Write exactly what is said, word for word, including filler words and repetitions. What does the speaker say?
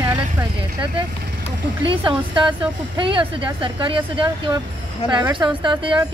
मिळालंच पाहिजे. तर ते कुठलीही संस्था असो, कुठेही असू द्या, सरकारी असू द्या किंवा प्रायव्हेट संस्था असू द्या.